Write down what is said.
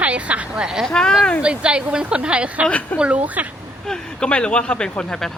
ทยค่ะแหม ใช่ ในใจกูเป็นคนไทยค่ะ กูรู้ค่ะ ก็ไม่รู้ว่าถ้าเป็นคนไทยไป